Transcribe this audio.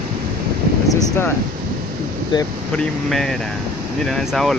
Eso está de primera. Miren esa ola.